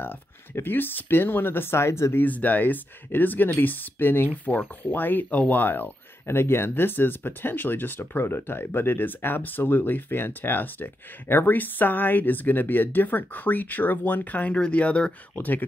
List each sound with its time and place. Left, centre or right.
0.0 s speech: left
2.2 s speech: left